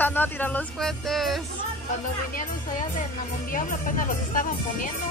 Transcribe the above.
A tirar los cohetes. Cuando vinieron allá de Namondiablo apenas los estaban poniendo.